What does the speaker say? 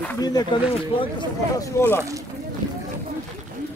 Είναι κανένας πλάκας, θα χάσει όλα.